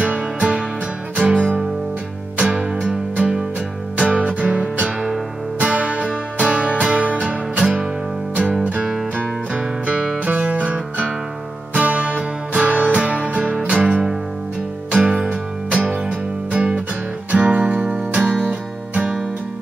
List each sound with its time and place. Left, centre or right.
0.4 s music: centre
9.8 s music: right
17.8 s music: centre